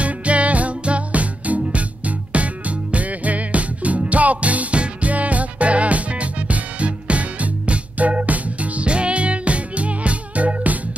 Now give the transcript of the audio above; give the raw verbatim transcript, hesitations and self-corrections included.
Together, hey, talking together, saying together.